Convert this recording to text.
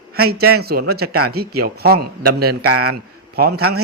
ให้แจ้งส่วนราชการที่เกี่ยวข้องดำเนินการ พร้อมทั้งให้